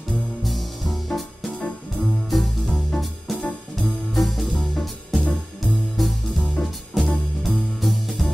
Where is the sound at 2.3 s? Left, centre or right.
Centre.